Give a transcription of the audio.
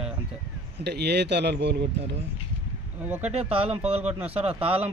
అంతే. అంటే ఏ తాళాలు పగలగొట్టినారు? ఒకటే తాళం పగలగొట్టినారు సార్. ఆ తాళం.